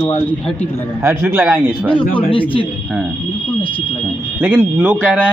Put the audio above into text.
अग्रवाल जी hat trick लगाएंगे। Hat trick लगाएंगे इस बार, बिल्कुल निश्चित। हाँ। बिल्कुल निश्चित लगाएंगे। लेकिन लोग कह रहे हैं।